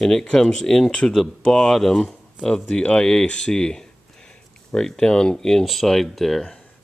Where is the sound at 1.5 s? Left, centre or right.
Centre.